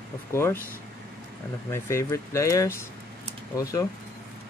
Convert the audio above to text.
Of course, one of my favorite players also.